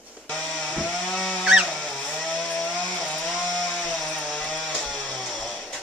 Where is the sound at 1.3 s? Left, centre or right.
Centre.